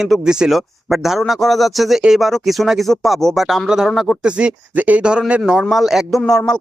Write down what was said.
কিন্তু দিছিল। বাট ধারণা করা যাচ্ছে যে এইবারও কিছু না কিছু পাবো। বাট আমরা ধারণা করতেছি যে এই ধরনের নর্মাল, একদম নর্মাল।